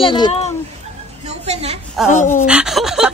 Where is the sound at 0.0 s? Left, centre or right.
Centre.